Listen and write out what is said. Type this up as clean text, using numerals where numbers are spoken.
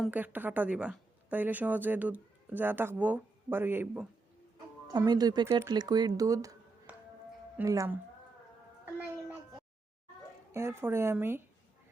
একটা কাটা দিবা, তাইলে সহজে দুধ যা থাকবো বাড়ি আইব। আমি 2 প্যাকেট লিকুইড দুধ নিলাম। এরপরে আমি